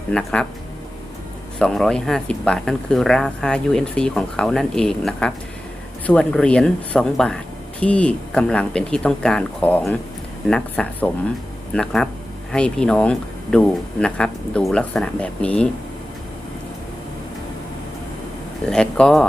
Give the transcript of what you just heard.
นะครับ 250 บาทนั่นคือราคา UNC ของเขานั่นเองนะครับ ส่วนเหรียญ2 บาทที่กำลังเป็นที่ต้องการของนักสะสมนะครับ ให้พี่น้องดูนะครับ ดูลักษณะแบบนี้ และก็